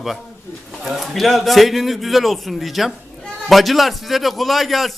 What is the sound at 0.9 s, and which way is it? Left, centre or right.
A man's voice, centre.